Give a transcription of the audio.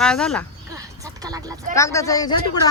काय झाला? चटका लागला. कागदाचा एक तुकडा.